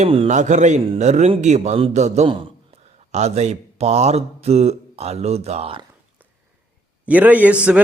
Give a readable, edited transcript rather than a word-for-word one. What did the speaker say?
நகரை நெருங்கி வந்ததும் அதை பார்த்து அழுதார். இறையேசுவில்.